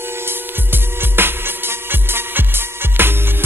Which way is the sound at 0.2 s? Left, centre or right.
Right.